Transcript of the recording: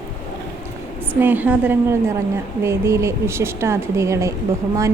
സ്നേഹാദരങ്ങൾ നിറഞ്ഞ വേദിയിലെ വിശിഷ്ടാതിഥികളെ, ബഹുമാന്യ.